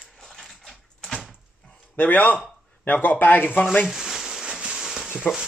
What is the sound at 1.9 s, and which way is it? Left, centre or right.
Speech, left.